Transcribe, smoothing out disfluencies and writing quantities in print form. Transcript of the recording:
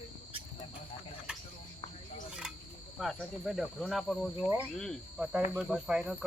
પાછળથી ભાઈ ડખલો ના પડવો જો. અત્યારે બધું ફાઇનલ.